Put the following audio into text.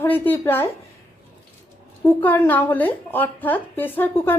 ঘরেতেই প্রায় কুকার না হলে, অর্থাৎ প্রেসার কুকার।